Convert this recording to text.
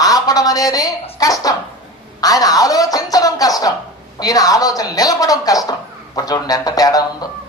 ఆపడం అనేది కష్టం, ఆయన ఆలోచించడం కష్టం, ఈయన ఆలోచన నిలపడం కష్టం. ఇప్పుడు చూడండి ఎంత తేడా ఉందో.